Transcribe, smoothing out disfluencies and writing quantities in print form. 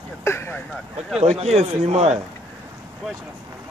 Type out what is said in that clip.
Пакет снимай.